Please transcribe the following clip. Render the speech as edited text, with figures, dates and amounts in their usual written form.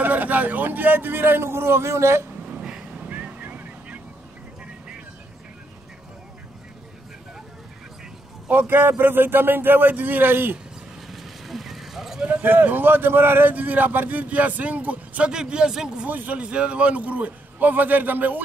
É verdade. Um dia hei de vir aí no Guru, viu, né? Ok, perfeitamente, eu hei de vir aí. Não vou demorar, hei de vir a partir do dia 5. Só que dia 5 fui solicitado, vou no Guru. Vou fazer também.